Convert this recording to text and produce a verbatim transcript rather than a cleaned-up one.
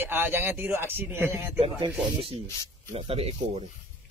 Ah, jangan tiru aksi ni, jangan tiru. Kan cengkok besi. Nak tarik ekor ni.